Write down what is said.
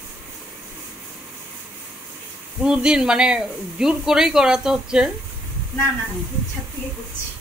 কোনোদিন মানে জোর করেই করাতে হচ্ছে? না না, ইচ্ছা থেকে করছি।